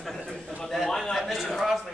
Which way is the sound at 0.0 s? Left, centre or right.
Centre.